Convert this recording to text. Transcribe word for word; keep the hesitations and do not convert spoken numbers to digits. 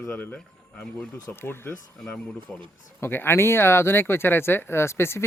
झालेलं आहे. I am going to support this and I am going to follow this. Okay, आणि अ, अजून एक विचारायचं आहे स्पेसिफिक.